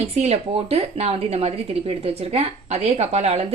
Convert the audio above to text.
மிக்சியில் போட்டு நான் வந்து இந்த மாதிரி திருப்பி எடுத்து வச்சிருக்கேன். அதே கப்பால் அளந்து.